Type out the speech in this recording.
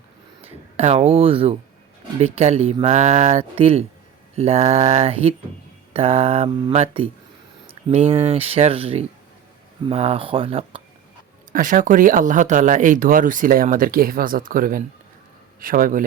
আউযু বিকালিমাতিল লাহিত তাম্মাতি মিন শাররি মা খলাক। আশা করি আল্লাহ তাআলা এই দোয়ার উসিলায় আমাদেরকে হেফাজত করবেন। সবাই বলে।